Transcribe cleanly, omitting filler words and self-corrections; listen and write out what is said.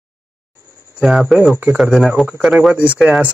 तो यहाँ पे ओके कर देना है। ओके करने के बाद इसका यहाँ।